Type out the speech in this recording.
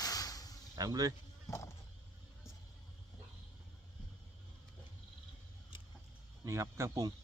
ใส่ลงไปเลย นี่ครับเครื่องปรุง